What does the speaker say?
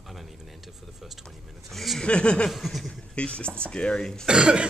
I don't even enter for the first 20 minutes. I'm just He's just scary.